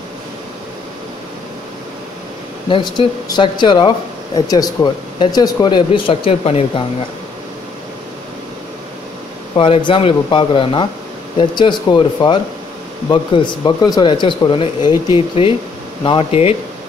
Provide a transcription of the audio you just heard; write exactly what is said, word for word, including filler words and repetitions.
Next structure of H S code. H S code எப்படி structure பண்ணியிருக்காங்க? For example இப்போ பார்க்குறோன்னா H S code for buckles, பக்கிள்ஸோட HS code வந்து eighty three nought eight.